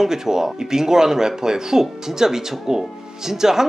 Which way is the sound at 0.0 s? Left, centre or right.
Centre.